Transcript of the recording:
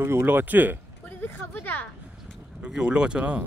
여기 올라갔지? 우리도 가보자. 여기 올라갔잖아.